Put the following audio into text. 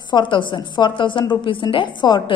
4,000. 4,000 റുപ്പീസിന്റെ 4.